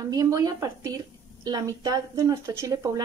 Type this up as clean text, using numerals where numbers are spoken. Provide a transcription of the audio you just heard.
También voy a partir la mitad de nuestro chile poblano.